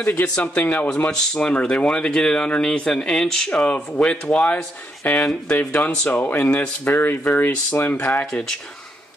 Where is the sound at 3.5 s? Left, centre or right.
Left.